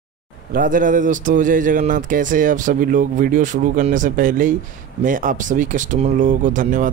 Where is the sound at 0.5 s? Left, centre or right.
Right.